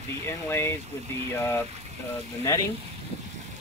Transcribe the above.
The inlays with the netting.